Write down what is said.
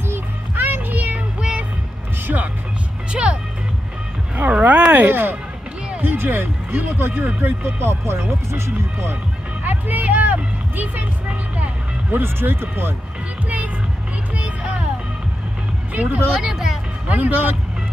I'm here with Chuck. Chuck. All right. Yeah. PJ, you look like you're a great football player. What position do you play? I play defense running back. What does Jacob play? He plays Quarterback? Running back. Running back?